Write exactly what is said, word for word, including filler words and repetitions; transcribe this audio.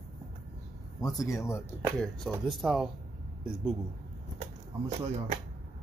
Once again, look here. So this towel is boo-boo. I'm gonna show y'all.